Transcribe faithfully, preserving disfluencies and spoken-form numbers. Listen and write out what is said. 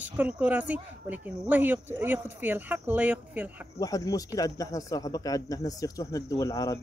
نشكر الكراسي، ولكن الله ياخذ فيه الحق، الله ياخذ فيه الحق. واحد المشكل عندنا حنا الصراحة، باقي عندنا حنا surtout حنا الدول العربية.